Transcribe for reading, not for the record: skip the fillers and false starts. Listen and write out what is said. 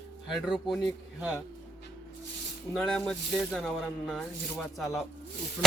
Hydroponic हा उन्हाळ्यामध्ये जनावरांना हिरवा चारा उपलब्ध.